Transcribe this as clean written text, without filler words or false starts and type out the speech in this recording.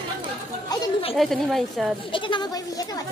এই তো নিমাই চাঁদ। এটা আমার বই।